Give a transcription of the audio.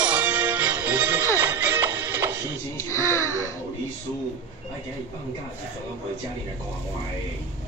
新新是阮电话护理师，啊，今日放假是专工陪嘉玲来看我的。